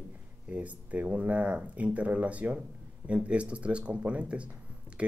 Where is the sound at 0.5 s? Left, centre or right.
Right.